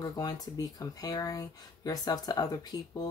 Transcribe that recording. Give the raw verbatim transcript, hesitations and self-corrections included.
Going to be comparing yourself to other people.